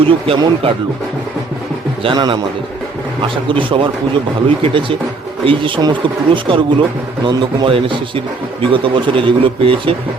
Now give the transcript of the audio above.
পুজো কেমন কাটলো জানান আমাদের। আশা করি সবার পুজো ভালোই কেটেছে। এই যে সমস্ত পুরস্কারগুলো নন্দকুমার এনএসসিসির বিগত বছরে যেগুলো পেয়েছে,